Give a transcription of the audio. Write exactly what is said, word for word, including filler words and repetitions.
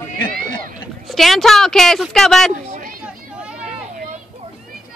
Stand tall, Case. Let's go, bud.